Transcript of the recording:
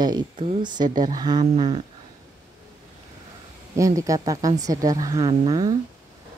Yaitu sederhana. Yang dikatakan sederhana.